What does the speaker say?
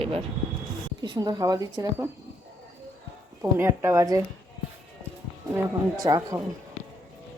এবার কি সুন্দর হাওয়া দিচ্ছে দেখো। 7:45 বাজে, আমি এখন চা খাবো।